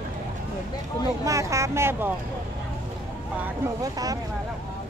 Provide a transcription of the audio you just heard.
สนุกมากครับแม่บอก สนุกไหมครับ